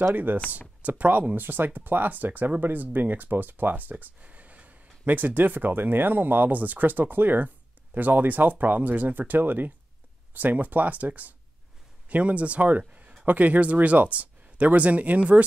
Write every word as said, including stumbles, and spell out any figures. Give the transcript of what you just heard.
Study this. It's a problem. It's just like the plastics. Everybody's being exposed to plastics. Makes it difficult. In the animal models, it's crystal clear. There's all these health problems. There's infertility. Same with plastics. Humans, it's harder. Okay, here's the results. There was an inverse